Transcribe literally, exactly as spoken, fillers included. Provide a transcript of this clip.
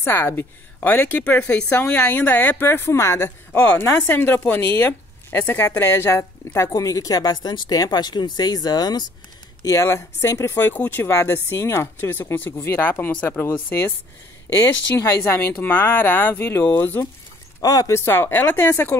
Sabe? Olha que perfeição e ainda é perfumada. Ó, na semi-hidroponia, essa catleia já tá comigo aqui há bastante tempo, acho que uns seis anos. E ela sempre foi cultivada assim, ó. Deixa eu ver se eu consigo virar pra mostrar pra vocês. Este enraizamento maravilhoso. Ó, pessoal, ela tem essa